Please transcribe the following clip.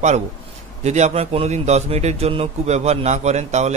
পারবো। যদি আপনারা কোনোদিন 10 মিনিটের জন্য ব্যবহার না করেন তাহলে।